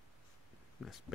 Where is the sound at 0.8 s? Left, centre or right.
Centre.